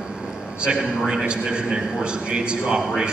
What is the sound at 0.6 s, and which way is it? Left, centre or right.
A man's voice, centre.